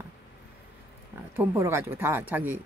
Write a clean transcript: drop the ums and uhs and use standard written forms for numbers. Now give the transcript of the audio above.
돈 벌어가지고 다 자기.